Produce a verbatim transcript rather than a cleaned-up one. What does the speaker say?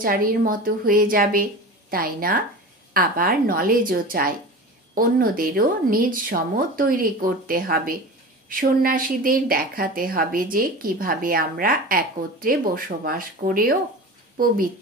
চারির মতো হয়ে যাবে, তাই না? আবার নলেজও চাই, অন্যদেরও নিজ সম তৈরি করতে হবে। সন্ন্যাসীদের দেখাতে হবে যে কিভাবে আমরা একত্রে বসবাস করেও পবিত্র।